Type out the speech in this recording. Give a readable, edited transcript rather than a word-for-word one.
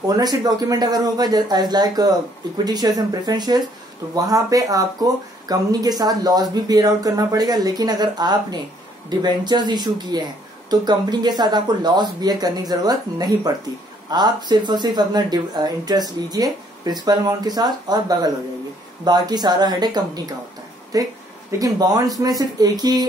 Ownership document अगर होगा as like equity shares and preference shares, तो वहां पे आपको कंपनी के साथ लॉस भी बेयर आउट करना पड़ेगा। लेकिन अगर आपने डिबेंचर्स इशू किए हैं तो कंपनी के साथ आपको लॉस बियर करने की जरूरत नहीं पड़ती। आप सिर्फ और सिर्फ अपना इंटरेस्ट लीजिए प्रिंसिपल अमाउंट के साथ और बगल हो जाइए, बाकी सारा हेडेक कंपनी का होता है, ठीक। लेकिन बॉन्ड्स में सिर्फ एक ही